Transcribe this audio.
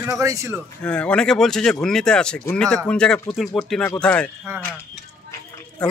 কৃষ্ণনগরেই ছিল। হ্যাঁ, অনেকে বলছে যে ঘূর্ণিতে আছে, ঘূর্ণিতে কোন জায়গায়, পুতুলপট্টি না কোথায়? হ্যাঁ হ্যাঁ।